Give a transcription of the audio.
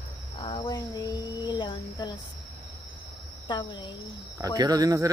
Ah, bueno, y levantó las tablas ahí. ¿A qué hora viene a hacer?